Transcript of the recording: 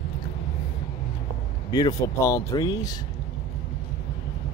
Beautiful palm trees.